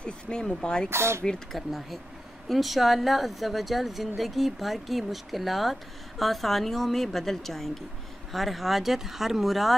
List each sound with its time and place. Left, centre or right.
0.0 s speech: centre
0.8 s speech: right
1.5 s speech: centre